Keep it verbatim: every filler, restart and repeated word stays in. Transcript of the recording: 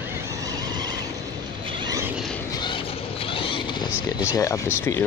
Let's get this guy up the street.